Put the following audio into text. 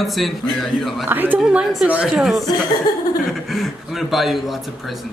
Scene. Oh yeah, you don't like I don't like this joke. Sorry. I'm going to buy you lots of presents.